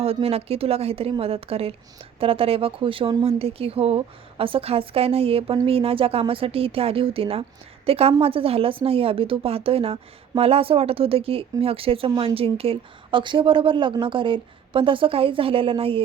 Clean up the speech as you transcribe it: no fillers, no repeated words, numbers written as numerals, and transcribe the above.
आहोत, मी नक्की तुला काहीतरी मदत करेल. तर आता रेवा खुश होऊन म्हणते की हो, असं खास काय नाही आहे, पण मी ना ज्या कामासाठी इथे आली होती ना ते काम माझं झालंच नाही. अभि, तू पाहतोय ना, मला असं वाटत होतं की मी अक्षयचं मन जिंकेल, अक्षयबरोबर लग्न करेल, पण तसं काहीच झालेलं नाही आहे.